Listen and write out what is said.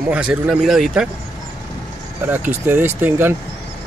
Vamos a hacer una miradita para que ustedes tengan.